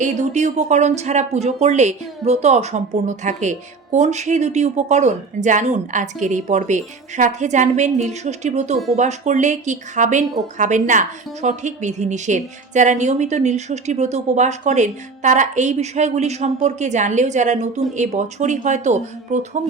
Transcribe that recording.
এই দুটি উপকরণ ছাড়া পুজো করলে ব্রত অসম্পূর্ণ থাকে। কোন সেই দুটি উপকরণ জানুন আজকের এই পর্বে। সাথে জানবেন নীলষষ্ঠী ব্রত উপবাস করলে কি খাবেন ও খাবেন না, সঠিক বিধিনিষেধ। যারা নিয়মিত নীলষষ্ঠী ব্রত উপবাস করেন তারা এই বিষয়গুলি সম্পর্কে জানলেও যারা নতুন এ বছরই হয়তো প্রথম